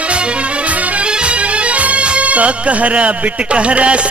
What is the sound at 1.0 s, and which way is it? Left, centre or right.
Music, right.